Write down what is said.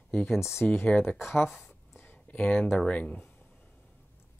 You can see here the cuff and the ring.